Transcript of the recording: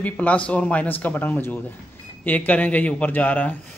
भी प्लस और माइनस का बटन मौजूद है, एक करेंगे ये ऊपर जा रहा है।